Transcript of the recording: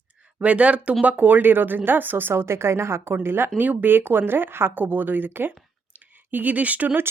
Weather ತುಂಬ cold ಇರೋದ್ರಿಂದ so ಸೌತೆಕಾಯಿನ ಹಾಕ್ಕೊಂಡಿಲ್ಲ. ನೀವು ಬೇಕು ಅಂದರೆ ಹಾಕ್ಕೋಬೋದು ಇದಕ್ಕೆ. ಈಗ ಇದಿಷ್ಟನ್ನು.